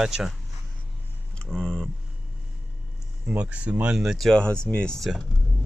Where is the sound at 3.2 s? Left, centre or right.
Right.